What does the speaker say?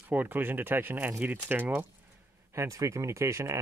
Forward collision detection and heated steering wheel. Hands-free communication.